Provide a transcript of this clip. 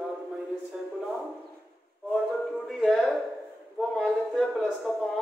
-6 coulomb, और जो QD है वो मान लेते हैं प्लस का 5।